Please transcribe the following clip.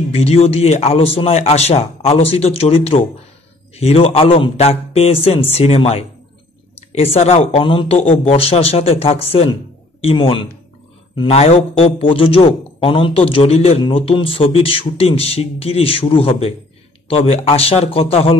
Video দিয়ে আলোচনায় আসা আলোচিত চরিত্র হিরো আলম ডাক পেয়েছেন সিনেমায়। এছাড়াও অনন্ত ও বর্ষার সাথে থাকছেন ইমন। নায়ক ও প্রযোজক অনন্ত জলিলের নতুন ছবির শুটিং শিগগিরই শুরু হবে। তবে আশার কথা হল।